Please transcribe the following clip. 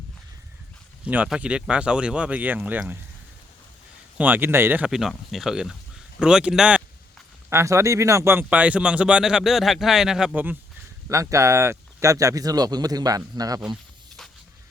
ยอดผักขี้เหล็กปลาเสาที่ว่าไปแกงเรื่องนี่ หัวกินได้เด้อครับพี่น้องนี่เขาเอื่น รัวกินได้ อ่ะสวัสดีพี่น้องปองไปสมังสบานนะครับ เด้อทักทายนะครับ ผม หลังจากกลับจากพิษณุโลกเพิ่งมาถึงบ้านนะครับ ผม